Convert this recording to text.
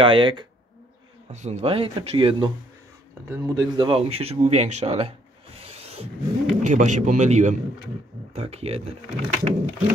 Jajek. A to są dwa jajka czy jedno? A ten młódek zdawało mi się, że był większy, ale chyba się pomyliłem. Tak, jeden.